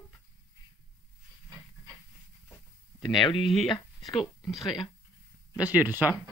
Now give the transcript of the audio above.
Den er jo lige her. Værsgo, en treer. Hvad siger du så?